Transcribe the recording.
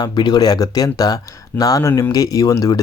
ಬಿಡುಗಡೆ ಆಗುತ್ತೆ ಅಂತ ನಾನು ನಿಮಗೆ ಈ ಒಂದು ವಿಡಿಯೋ.